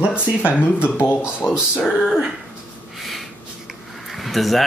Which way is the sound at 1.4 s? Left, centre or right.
Centre.